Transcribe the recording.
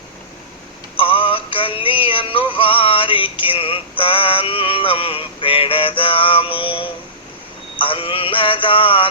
ఆకలి అను వారికింత అన్నం పెడదాము. అన్నదాన.